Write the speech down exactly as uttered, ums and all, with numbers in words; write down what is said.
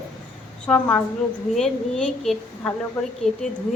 সব মাছগুলো ধুয়ে নিয়ে কেটে ভালো করে কেটে ধুয়ে।